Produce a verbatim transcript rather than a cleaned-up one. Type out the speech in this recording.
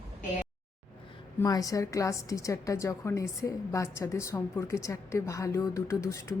মাইশার class টিচারটা যখন এসে বাচ্চাদের সম্পর্কে চারটে ভালো, দুটো দুষ্টু।